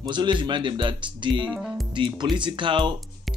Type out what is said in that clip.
Must always remind them that the political